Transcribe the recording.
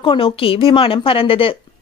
நோக்கி விமானம் பறந்தது.